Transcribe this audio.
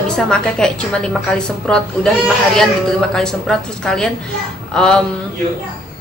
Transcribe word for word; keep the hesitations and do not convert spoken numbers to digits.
Bisa pakai kayak cuma lima kali semprot, udah lima harian gitu, lima kali semprot, terus kalian um,